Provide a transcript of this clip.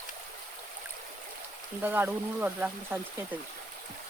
ఇంతగా అడుగును కూడా లేకుండా సంచికి అవుతుంది.